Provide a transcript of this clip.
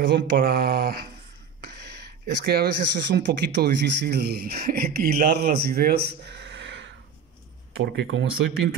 Perdón, es que a veces es un poquito difícil hilar las ideas, porque como estoy pintando.